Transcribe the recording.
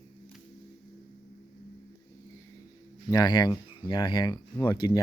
หญ้าแห้งหญ้าแห้งงัวกินหญ้า